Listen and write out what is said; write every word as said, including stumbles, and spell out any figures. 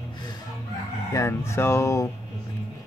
Yan, so.